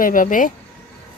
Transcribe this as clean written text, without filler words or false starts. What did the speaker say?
এভাবে।